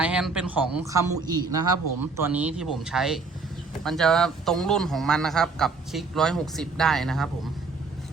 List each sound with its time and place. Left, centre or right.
0.0 s a man's voice: centre
1.5 s speech: right
2.0 s a man's voice: centre